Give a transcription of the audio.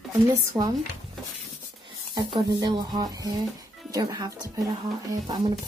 On this one, I've got a little heart here. You don't have to put a heart here, but I'm going to